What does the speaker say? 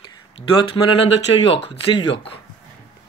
4 Mulholland yok. Zil yok.